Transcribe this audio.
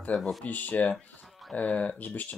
W opisie, żebyście